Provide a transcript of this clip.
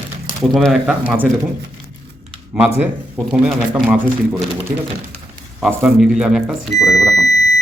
প্রথমে একটা মাঝে দেখুন, মাঝে প্রথমে আমি একটা মাঝে সিল করে দেবো, ঠিক আছে? পাঁচটার মিডিলে আমি একটা সিল করে দেবো। দেখুন।